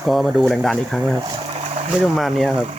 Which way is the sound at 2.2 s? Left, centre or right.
Centre.